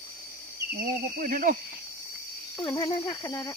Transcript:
โอ้ พอปืนให้ดู ปืนให้นั่นทักขนาดละ